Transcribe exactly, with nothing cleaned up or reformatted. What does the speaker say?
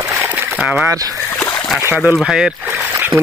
আমার আসাদুল ভাইয়ের।